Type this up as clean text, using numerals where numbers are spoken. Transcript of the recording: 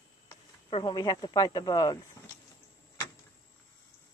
For when we have to fight the bugs.